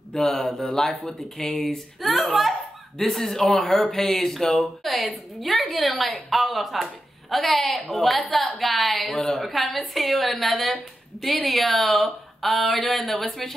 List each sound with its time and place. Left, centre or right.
0.1 s speech: centre
2.0 s speech: centre